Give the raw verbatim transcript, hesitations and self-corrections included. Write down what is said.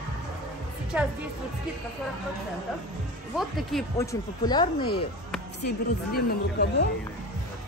Сейчас действует скидка сорок процентов. Вот такие очень популярные, все берут с длинным рукавом.